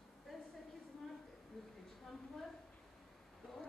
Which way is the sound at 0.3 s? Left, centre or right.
Centre.